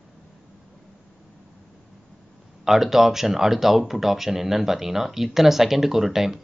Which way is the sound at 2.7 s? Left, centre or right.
Centre.